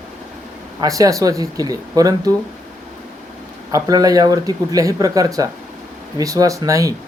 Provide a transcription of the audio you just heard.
असे आश्वासित केले, परंतु आपल्याला यावरती कुठल्याही प्रकारचा विश्वास नाही.